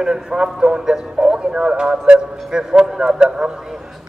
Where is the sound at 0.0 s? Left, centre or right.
Centre.